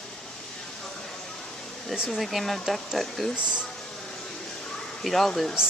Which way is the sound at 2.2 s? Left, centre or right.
Centre.